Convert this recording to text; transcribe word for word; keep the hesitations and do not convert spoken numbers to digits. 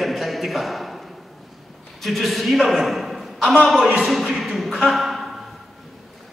Kan tlaih tikah cucu si loin amah Bawi Jesuh Khrih tu kha.